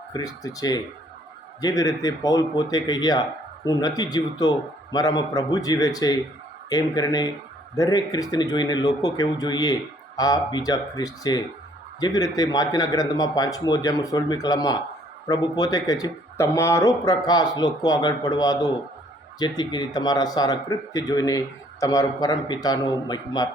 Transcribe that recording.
ખ્રિસ્ત છે. જેવી રીતે પૌલ પોતે કહ્યા, "હું નથી જીવતો, મારામાં પ્રભુ જીવે છે," એમ કરીને દરેક ખ્રિસ્તને જોઈને લોકો કહેવું જોઈએ, આ બીજા ખ્રિસ્ત છે. જેવી રીતે માથ્થીના ગ્રંથમાં પાંચમો અધ્યાયમાં 16મી કલમમાં પ્રભુ પોતે કહે છે, તમારો પ્રકાશ લોકો આગળ પડવા દો, જેથી કરી તમારા સારા કૃત્ય જોઈને તમારો પરમપિતાનો મહિમા.